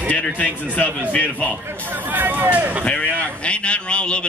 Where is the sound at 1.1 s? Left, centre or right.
Left.